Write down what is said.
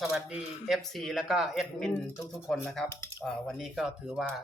สวัสดี FC แล้วก็แอดมินทุกๆคนนะครับวันนี้ก็ถือว่า